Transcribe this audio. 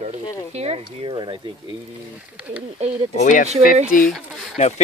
Here? Here, and I think 80. 88 at the Well, we have sanctuary. 50, no,